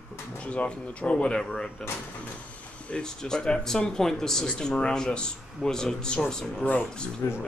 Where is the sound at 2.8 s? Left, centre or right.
Centre.